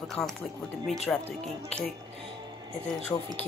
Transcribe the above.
A conflict with Demetra after getting kicked, and then the trophy.